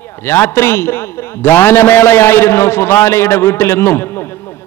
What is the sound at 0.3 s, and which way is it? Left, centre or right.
A man's voice, left.